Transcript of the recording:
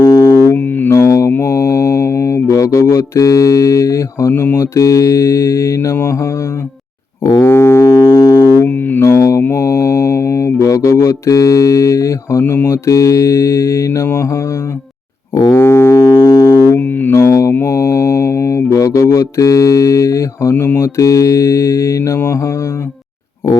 নমো ভগবতে হনুমতে নমঃ। ওম নমো ভগবতে হনুমতে নমঃ। ওম নমো ভগবতে হনুমতে নমঃ।